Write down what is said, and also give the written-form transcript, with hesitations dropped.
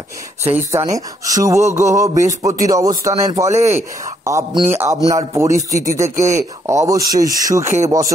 সেই স্থানে শুভ গ্রহ বৃহস্পতির অবস্থানের ফলে আপনি আপনার পরিস্থিতি থেকে অবশ্যই সুখে।